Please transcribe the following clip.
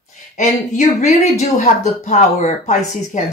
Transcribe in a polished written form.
And you really do have the power, Pisces, Cancer.